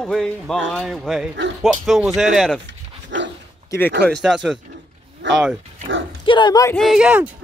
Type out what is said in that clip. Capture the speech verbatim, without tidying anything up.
Going my way. What film was that out of? Give you a clue, it starts with O. G'day mate, how you going?